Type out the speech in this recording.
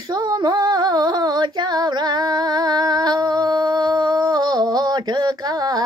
སོ་མོ་ཅབ་ར་ཧོ་ཐུ་ཀ།